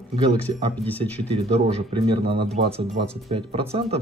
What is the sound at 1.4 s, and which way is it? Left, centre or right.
Speech, right.